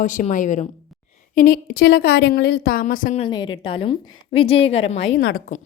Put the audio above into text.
ആവശ്യമായി വരും. ഇനി ചില കാര്യങ്ങളിൽ താമസങ്ങൾ നേരിട്ടാലും വിജയകരമായി നടക്കും.